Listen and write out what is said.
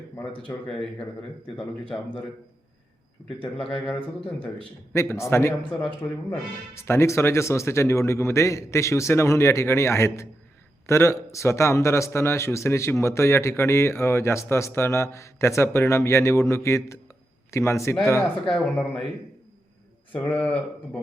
मला त्याच्यावर काय हे करायचं नाही. ते तालुक्याचे आमदार आहेत, शेवटी त्यांना काय करायचं तो त्यांचा विषय. नाही, पण स्थानिक आम्ही आमचा राष्ट्रवादी म्हणून लढणार. स्थानिक स्वराज्य संस्थेच्या निवडणुकीमध्ये ते शिवसेना म्हणून या ठिकाणी आहेत, तर स्वतः आमदार असताना शिवसेनेची मतं या ठिकाणी जास्त असताना त्याचा परिणाम या निवडणुकीत ती मानसिकता नाही नाही, असं काय होणार नाही. सगळं.